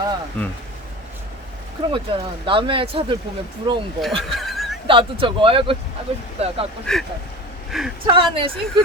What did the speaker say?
응. 그런 거 있잖아. 남의 차들 보면 부러운 거. 나도 저거 하고 싶다, 갖고 싶다. 차 안에 싱크.